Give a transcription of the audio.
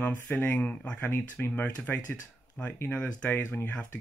I'm feeling like I need to be motivated, like, you know, those days when you have to